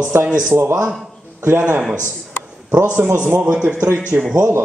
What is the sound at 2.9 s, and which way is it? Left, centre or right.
Speech, right.